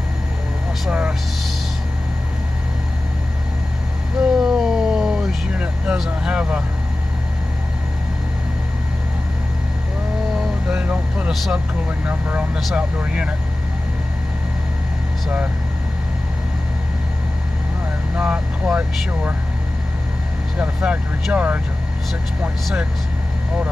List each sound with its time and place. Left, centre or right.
0.8 s vehicle: centre
4.2 s vehicle: centre
10.7 s vehicle: centre
11.4 s speech: centre
12.1 s speech: centre
18.1 s speech: centre
20.5 s speech: centre